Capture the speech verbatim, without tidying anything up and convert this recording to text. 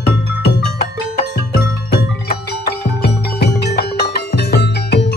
(no speech)